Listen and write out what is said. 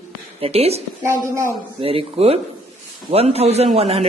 That is 99. Very good. 1100.